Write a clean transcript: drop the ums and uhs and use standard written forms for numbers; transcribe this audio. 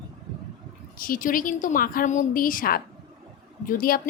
খিচুড়ি কিন্তু মাখার মধ্যেই স্বাদ। যদি আপনি